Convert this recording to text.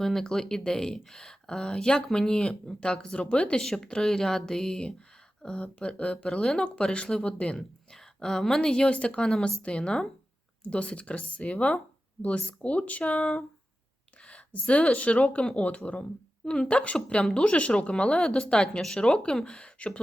Виникли ідеї. Як мені так зробити, щоб три ряди перлинок перейшли в один? У мене є ось така намистина, досить красива, блискуча, з широким отвором. Ну, не так, щоб прям дуже широким, але достатньо широким, щоб